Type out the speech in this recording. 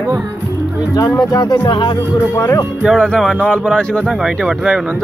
जन्म जाँदै नखाएको कुरो पर्यो। एउटा चाहिँ उहाँ नवलपरासीको चाहिँ घैँटे भट्टराई हुनुहुन्छ।